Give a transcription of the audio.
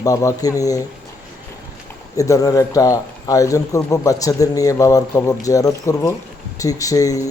বাবাকে নিয়ে এ ধরনের একটা আয়োজন করব, বাচ্চাদের নিয়ে বাবার কবর জিয়ারত করব। ঠিক সেই।